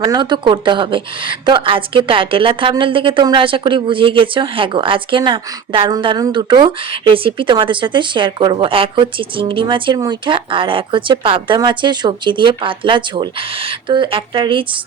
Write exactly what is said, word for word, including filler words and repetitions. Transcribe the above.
বান্নাও তো করতে হবে। তো আজকে টাইটেল আর থাম্বনেল দেখে তোমরা আশা করি বুঝেই গেছো। হ্যাঁ গো, আজকে না দারুণ দারুণ দুটো রেসিপি তোমাদের সাথে শেয়ার করব। এক হচ্ছে চিংড়ি মাছের মুইঠা আর এক হচ্ছে পাবদা মাছের সবজি দিয়ে পাতলা ঝোল। তো একটা রিচ।